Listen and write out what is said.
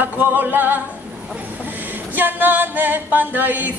Κόλα, για να είναι πάντα.